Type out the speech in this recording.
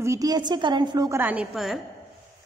VTH से current flow कराने पर।